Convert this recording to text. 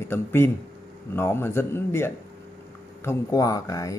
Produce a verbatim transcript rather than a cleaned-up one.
Cái tấm pin nó mà dẫn điện thông qua cái.